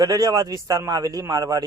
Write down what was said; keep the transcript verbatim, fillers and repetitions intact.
ગડરિયાવાડ વિસ્તારમાં આવેલી મારવાડી.